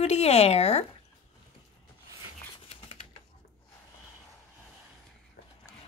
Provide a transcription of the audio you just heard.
Air.